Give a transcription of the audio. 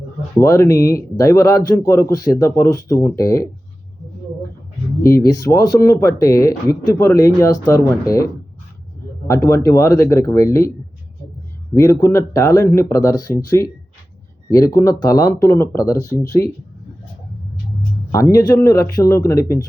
వారిని దైవరాజ్యం కొరకు సిద్ధపరుస్తూ ఉంటే, ఈ విశ్వాసులను పట్టే యుక్తిపరులు ఏం చేస్తారు అంటే, అటువంటి వారి దగ్గరికి వెళ్ళి వీరికున్న టాలెంట్ని ప్రదర్శించి, వీరికున్న తలాంతులను ప్రదర్శించి అన్యజనుల్ని రక్షణలోకి నడిపించు.